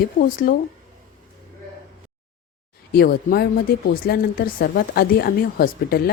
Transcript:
पोहोचलो. यवतमाळमध्ये पोहोचल्यानंतर सर्वात आधी आम्ही हॉस्पिटलला.